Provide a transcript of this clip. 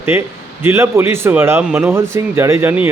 તે જિલ્લા પોલીસ વડા મનોહરસિંહ જાડેજાની.